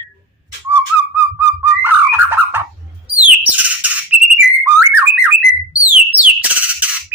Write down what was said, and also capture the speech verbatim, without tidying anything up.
(no speech)